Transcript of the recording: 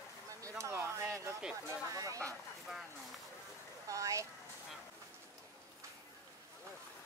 ไม่ต้องรอแห้งก็เก็บเลยแล้วก็มาตากที่บ้านเนาะ ปล่อย